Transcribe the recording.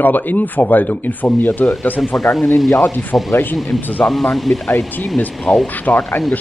Innenverwaltung informierte, dass im vergangenen Jahr die Verbrechen im Zusammenhang mit IT-Missbrauch stark angestiegen.